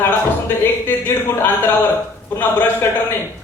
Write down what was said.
झाडापासून ते 1 ते 1.5 फूट अंतरावर पूर्ण ब्रश कटरने.